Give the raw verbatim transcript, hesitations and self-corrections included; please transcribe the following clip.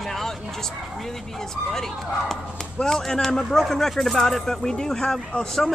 Out and just really be his buddy. Well, and I'm a broken record about it, but we do have uh, so many.